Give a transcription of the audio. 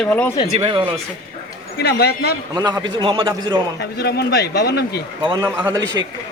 ভালো আছেন? জি ভাই, ভালো আছি। কি নাম ভাই আপনার? আমার নাম মোহাম্মদ হাফিজুর রহমান। হাফিজুর রহমান ভাই, বাবার নাম কি? বাবার নাম আহাদ আলী শেখ।